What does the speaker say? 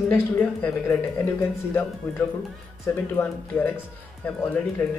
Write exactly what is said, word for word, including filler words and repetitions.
Next video. Have a great day. And you can see the withdraw proof, seventy-one T R X have already credited.